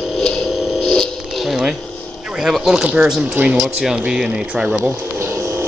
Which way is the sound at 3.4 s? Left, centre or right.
Right.